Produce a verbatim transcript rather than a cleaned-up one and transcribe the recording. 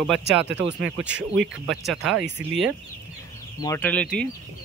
बच्चा आते थे उसमें कुछ वीक बच्चा था, इसलिए मॉर्टेलिटी।